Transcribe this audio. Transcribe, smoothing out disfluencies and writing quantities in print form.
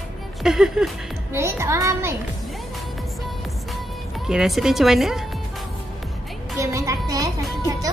Jadi tak faham kan? Okay, rasa dia macam mana? Okay, main kata satu-satu.